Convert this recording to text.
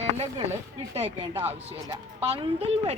ഇലകൾ വിട്ടേക്കേണ്ട ആവശ്യമില്ല. പന്തൽ വരെ.